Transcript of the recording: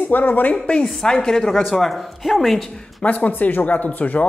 5 anos eu não vou nem pensar em querer trocar de celular. Realmente, mas quando você jogar todos os seus jogos,